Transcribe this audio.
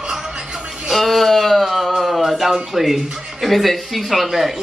That was clean. If it said sheesh on the back.